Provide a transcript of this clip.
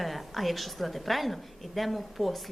А якщо сказати правильно, йдемо по.